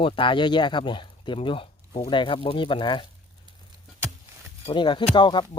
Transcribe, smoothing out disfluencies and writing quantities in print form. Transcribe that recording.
อ้ตาเยอะแยะครับเนี่ยเต็มอยู่ปลูกได้ครับบ่มีปัญหา ตัวนี้ก็คือเก่าครับ